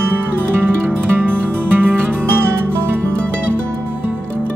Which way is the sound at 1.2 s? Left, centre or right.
Right.